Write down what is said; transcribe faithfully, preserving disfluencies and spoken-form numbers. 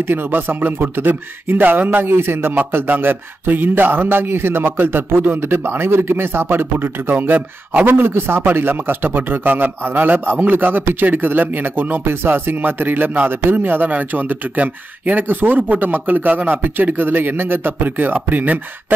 ஐநூறு ரூபாய் சம்பளம் கொடுத்தது இந்த அறந்தாங்கியை சேர்ந்த மக்கள் தாங்க. ஸோ இந்த அறந்தாங்கியை சேர்ந்த மக்கள் தற்போது வந்துட்டு அனைவருக்குமே சாப்பாடு போட்டுட்டு இருக்கவங்க, அவங்களுக்கு சாப்பாடு இல்லாம கஷ்டப்பட்டு இருக்காங்க. அதனால அவங்களுக்காக பிச்சை எடுக்கிறதுல எனக்கு ஒன்றும் பெருசா அசிங்கமா தெரியல, நான் அதை பெருமையா தான் நினைச்சு வந்துட்டு இருக்கேன். எனக்கு சோறு போட்ட மக்களுக்காக நான் பிச்சை எடுக்கிறதுல என்னங்க தப்பு இருக்கு அப்படின்னு.